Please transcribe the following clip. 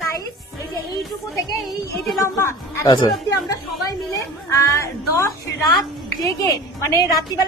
এই যে এইটুকু থেকে এই যে লম্বা এতদূর অব্দি আমরা সবাই মিলে 10 রাত জেগে, মানে রাত্রিবেলা।